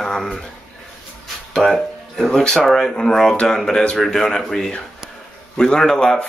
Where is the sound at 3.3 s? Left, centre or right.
Left.